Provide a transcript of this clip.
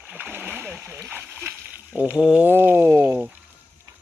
โอ้โห